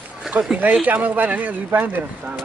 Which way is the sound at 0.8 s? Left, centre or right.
Right.